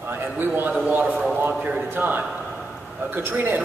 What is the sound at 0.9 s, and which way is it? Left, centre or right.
A man's voice, right.